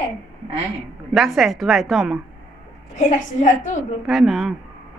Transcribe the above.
É. Dá certo, vai, toma. Ele vai sujar tudo? Vai não.